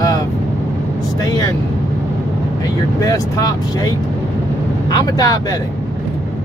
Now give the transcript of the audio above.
Of staying at your best top shape. I'm a diabetic.